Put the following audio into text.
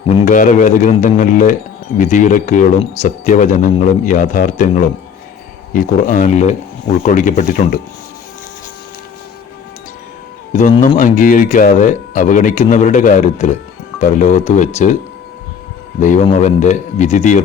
മുൻകാല വേദഗ്രന്ഥങ്ങളിലെ വിധിവിലക്കുകളും സത്യവചനങ്ങളും യാഥാർത്ഥ്യങ്ങളും ഈ ഖുർആനിൽ ഉൾക്കൊള്ളിക്കപ്പെട്ടിട്ടുണ്ട്. ഇതൊന്നും അംഗീകരിക്കാതെ അവഗണിക്കുന്നവരുടെ കാര്യത്തിൽ പരലോകത്ത് വെച്ച് ദൈവം അവന്റെ വിധി.